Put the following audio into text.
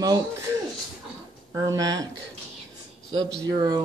Smoke, Ermac, Sub-Zero.